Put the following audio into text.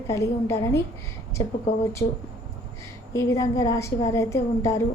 కలిగి ఉంటారని చెప్పుకోవచ్చు. ఈ విధంగా రాశి వారైతే ఉంటారు.